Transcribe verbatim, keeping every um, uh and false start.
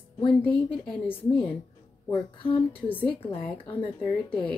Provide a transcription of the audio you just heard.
When David and his men were come to Ziklag on the third day.